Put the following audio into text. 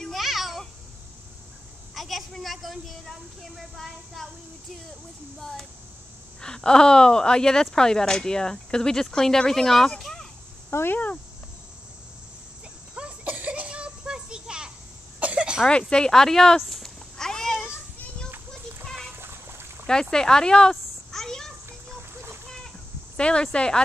Now, I guess we're not going to do it on camera, but I thought we would do it with mud. Oh, yeah, that's probably a bad idea because we just cleaned everything off. Hey, there's a cat. Oh, yeah. Senor Pussycat. All right, say adios. Adios, Senor Pussycat. Guys, say adios. Adios, Senor Pussycat. Sailor, say adios.